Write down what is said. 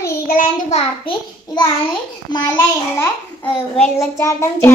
Veegaland park. ഇതാണ് മലയുള്ള വെള്ളച്ചാട്ടം.